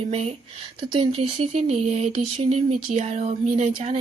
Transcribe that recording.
မဲ့ တသွင်သွင်စီးဆင်းနေတဲ့ ဒီချင်းတွင်းမြစ်ကြီးကတော့ မြင်နိုင်ကြားနို